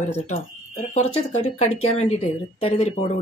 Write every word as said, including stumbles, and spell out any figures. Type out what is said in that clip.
കേട്ടോ. ഒരു കുറച്ച് ഒരു കടിക്കാൻ വേണ്ടിയിട്ട് ഒരു തരിതരിപ്പോട്.